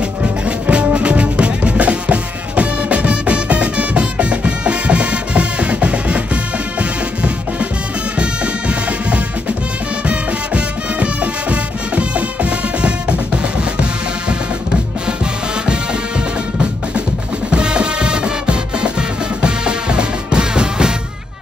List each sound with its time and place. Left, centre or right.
0.2 s music: right
8.2 s music: right
17.5 s music: right